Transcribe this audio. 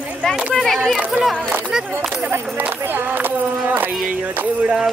అయ్యయ్యో దేవుడా.